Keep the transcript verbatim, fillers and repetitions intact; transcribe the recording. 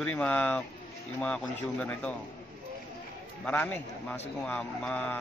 Mga, yung mga consumer nito, marami, mga siguro mga, mga.